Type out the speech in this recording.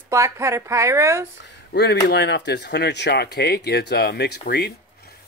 Black Powder Pyros. We're going to be lighting off this 100 shot cake. It's a mixed breed.